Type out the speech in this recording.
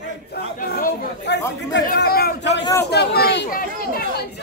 Tyson, get that timeout, Tyson. Step over.